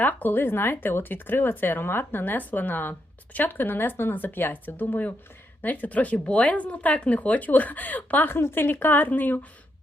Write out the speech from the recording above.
Я коли, знаєте, от відкрила цей аромат, спочатку я нанесла на зап'ястя. Думаю, знаєте, трохи боязно так, не хочу пахнути лікарнею.